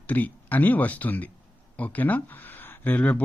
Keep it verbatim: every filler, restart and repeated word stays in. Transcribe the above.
Three అని వస్తుంది. ఓకేనా? రైల్వే.